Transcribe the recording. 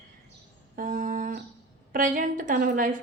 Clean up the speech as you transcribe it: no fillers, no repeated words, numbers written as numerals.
Present తన life.